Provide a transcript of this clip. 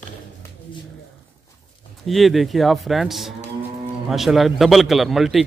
ये देखिए आप फ्रेंड्स, माशाल्लाह double colour multi.